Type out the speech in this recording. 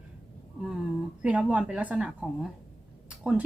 Queen of Wands เป็นลักษณะของคนที่